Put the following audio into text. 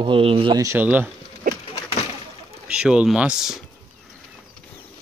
Horozumuza inşallah bir şey olmaz.